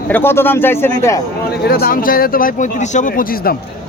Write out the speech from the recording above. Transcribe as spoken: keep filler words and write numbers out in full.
এটা কত দাম চাইছেন এটা? এটা দাম চাইলে তো ভাই পঁয়ত্রিশ যাবো, পঁচিশ দাম।